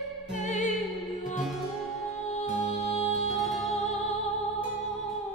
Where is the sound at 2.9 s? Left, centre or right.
Left.